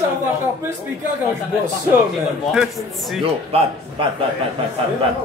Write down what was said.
Ça va encore plus piquant quand je bois ça, man. Yo, Pat, Pat, Pat, Pat, Pat, Pat, Pat.